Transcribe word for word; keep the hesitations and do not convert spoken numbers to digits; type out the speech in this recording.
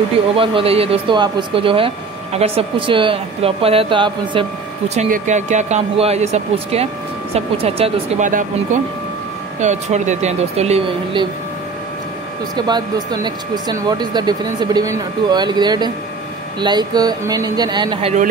Duty over हो रही है दोस्तों, आप उसको जो है अगर सब कुछ प्रॉपर है तो आप उनसे पूछेंगे क्या क्या काम हुआ, ये सब पूछ के सब कुछ अच्छा है तो उसके बाद आप उनको छोड़ देते हैं दोस्तों, लीव लीव। तो उसके बाद दोस्तों next question, what is the difference between two oil grade like main engine and hydraulic।